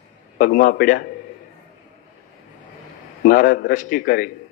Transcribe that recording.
પગમાં પડ્યા. મહારાજ દ્રષ્ટિ કરી.